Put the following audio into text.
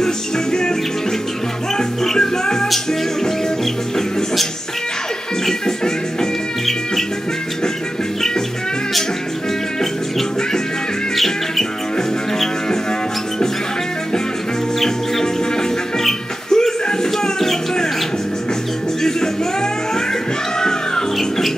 Again, like we did last year. Who's that flying up there? Is it a bird?